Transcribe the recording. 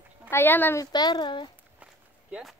Allá anda mi perro, ve. ¿Quién?